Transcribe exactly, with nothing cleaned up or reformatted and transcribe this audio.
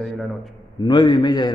De la noche. Nueve y media de